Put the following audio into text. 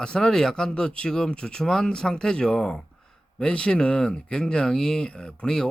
아스날이 약간 더 지금 주춤한 상태죠. 맨시는 굉장히 분위기가.